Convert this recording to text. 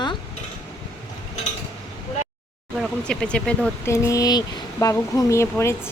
ওরকম চেপে চেপে ধরতে নেই, বাবু ঘুমিয়ে পড়েছে।